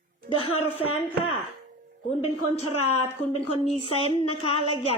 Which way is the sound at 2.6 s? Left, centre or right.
Left.